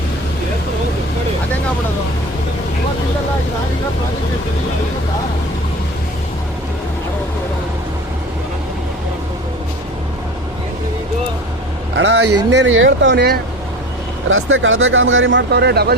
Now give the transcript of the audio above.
ಅದೇಂಗಾಗ್ಬಿಡೋದು ಇವತ್ತಿಂದಲ್ಲ, ಇದು ನಾವೀಗ ಪ್ರಾಜೆಕ್ಟ್ ಎಷ್ಟು ತಿಂಗಳು ಗೊತ್ತಾ? ಅಣ್ಣ, ಇನ್ನೇನು ಹೇಳ್ತಾವನೆ, ರಸ್ತೆ ಕಳಪೆ ಕಾಮಗಾರಿ ಮಾಡ್ತಾವ್ರೆ, ಡಬಲ್.